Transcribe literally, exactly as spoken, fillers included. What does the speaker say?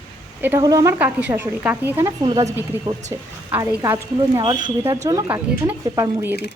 এটা হলো আমার কাকি শাশুড়ি। কাকি এখানে ফুল গাছ বিক্রি করছে, আর এই গাছগুলো নেওয়ার সুবিধার জন্য কাকি এখানে পেপার মুড়িয়ে দিচ্ছে।